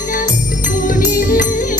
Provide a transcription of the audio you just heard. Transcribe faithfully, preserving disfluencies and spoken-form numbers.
കുടിലിൽ.